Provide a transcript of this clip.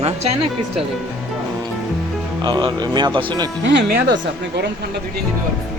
না? China crystal এগুলো। আর মেয়াদ আছে নাকি? হ্যাঁ, মেয়াদ আছে, আপনি গরম ঠান্ডা দুইটাই নিতে পারবেন।